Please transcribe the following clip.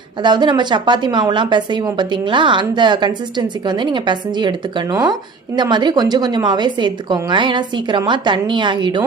அதாவது நம்ம சப்பாத்தி மாவுலாம் பிசைவோம் பார்த்தீங்களா, அந்த கன்சிஸ்டன்சிக்கு வந்து நீங்கள் பிசைஞ்சு எடுத்துக்கணும். இந்த மாதிரி கொஞ்சம் கொஞ்சமாகவே சேர்த்துக்கோங்க. ஏன்னா சீக்கிரமாக தண்ணி ஆகிடும்.